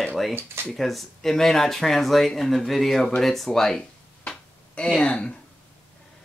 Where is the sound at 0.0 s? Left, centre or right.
Centre.